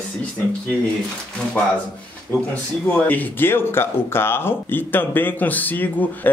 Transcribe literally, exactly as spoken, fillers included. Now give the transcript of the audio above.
System, que no caso eu consigo erguer o, ca o carro e também consigo.